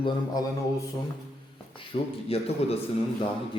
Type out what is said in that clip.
Kullanım alanı olsun. Şu yatak odasının dahi.